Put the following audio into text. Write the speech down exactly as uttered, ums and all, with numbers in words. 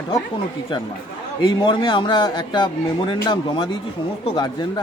হক কোনো টিচার নয়। এই মর্মে আমরা একটা মেমোরেন্ডাম জমা দিয়েছি সমস্ত গার্জেনরা।